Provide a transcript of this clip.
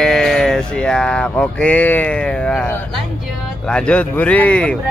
Siap. Oke. Lanjut. Lanjut, Buri.